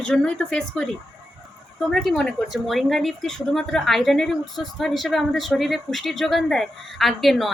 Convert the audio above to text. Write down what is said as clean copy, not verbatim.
জন্যই তো ফেস করি। তোমরা কি মনে করছো মোরিঙ্গা লিফ কি শুধুমাত্র আয়রনেরই উৎসস্থল হিসেবে আমাদের শরীরে পুষ্টির যোগান দেয়? আজ্ঞে নয়।